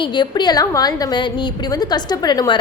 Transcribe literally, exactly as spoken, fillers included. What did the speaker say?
எப்படியெல்லாம் வாழ்ந்தவன், நீ இப்படி வந்து கஷ்டப்படணுமா?